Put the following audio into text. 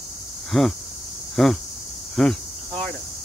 Huh. Huh. Huh. Harder.